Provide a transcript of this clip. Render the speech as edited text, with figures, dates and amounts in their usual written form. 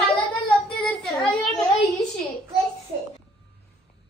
على هلا بتقدر يعمل اي شيء.